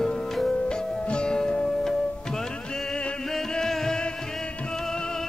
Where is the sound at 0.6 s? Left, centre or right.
Centre.